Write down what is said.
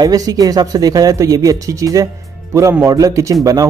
Privacy के हिसाब से देखा जाए तो ये भी अच्छी चीज़ है। पूरा मॉडुलर किचन बना।